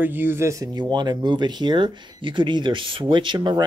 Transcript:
Use this and you want to move it here, you could either switch them around.